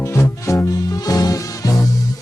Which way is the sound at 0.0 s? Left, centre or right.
Left.